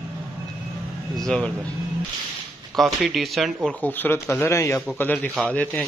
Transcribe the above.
ज़बरदस्त, काफ़ी डिसेंट और ख़ूबसूरत कलर हैं। ये आपको कलर दिखा देते हैं।